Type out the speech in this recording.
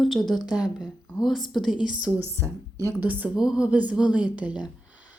До Тебе, Господи Ісусе, як до свого Визволителя.